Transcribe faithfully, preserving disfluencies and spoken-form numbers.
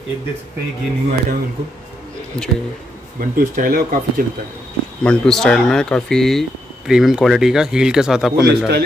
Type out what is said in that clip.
एक देख सकते हैं ये न्यू आइटम है बिल्कुल जी, बंटू स्टाइल है और काफ़ी चलता है। बंटू स्टाइल में काफ़ी प्रीमियम क्वालिटी का हील के साथ आपको मिल रहा है।